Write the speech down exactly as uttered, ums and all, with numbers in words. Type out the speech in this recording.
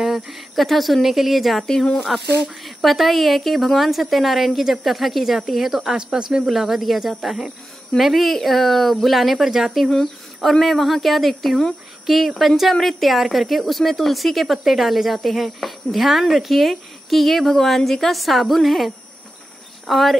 कथा सुनने के लिए जाती हूँ। आपको पता ही है कि भगवान सत्यनारायण की जब कथा की जाती है तो आसपास में बुलावा दिया जाता है। मैं भी बुलाने पर जाती हूँ और मैं वहाँ क्या देखती हूँ कि पंचामृत तैयार करके उसमें तुलसी के पत्ते डाले जाते हैं। ध्यान रखिए कि ये भगवान जी का साबुन है और।